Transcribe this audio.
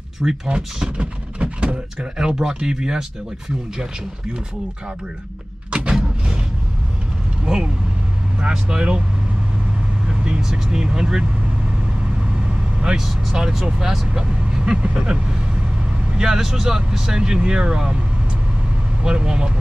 Three pumps. It's got an Edelbrock AVS. They're like fuel injection. Beautiful little carburetor. Whoa! Fast idle. 15, 1600. Nice. Started so fast it got me. Yeah, this was this engine here. Let it warm up a